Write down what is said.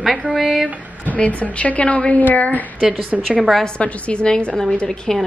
Microwave. Made some chicken over here. Did just some chicken breast, a bunch of seasonings, and then we did a can